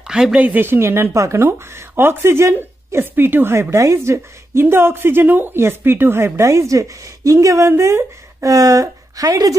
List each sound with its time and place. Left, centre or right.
0.0 s speech: centre
0.4 s speech: right
0.7 s a woman's voice: right
3.7 s a woman's voice: right
8.5 s speech: right